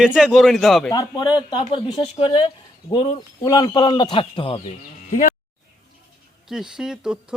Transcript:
বেচে গরু নিতে হবে। তারপরে বিশেষ করে গরুর উলান পালানটা থাকতে হবে, ঠিক আছে। কৃষি তথ্য।